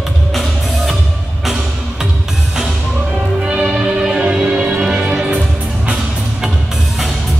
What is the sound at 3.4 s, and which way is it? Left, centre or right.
Music, centre.